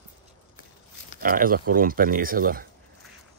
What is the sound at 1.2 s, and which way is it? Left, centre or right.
Speech, right.